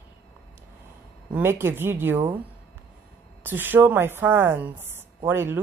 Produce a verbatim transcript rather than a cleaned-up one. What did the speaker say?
Make a video to show my fans what it looks.